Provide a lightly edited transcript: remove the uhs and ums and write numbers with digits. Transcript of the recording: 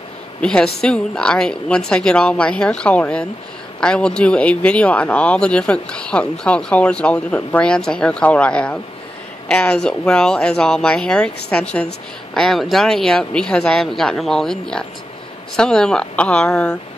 Because soon, once I get all my hair color in, I will do a video on all the different colors and all the different brands of hair color I have, as well as all my hair extensions. I haven't done it yet because I haven't gotten them all in yet. Some of them are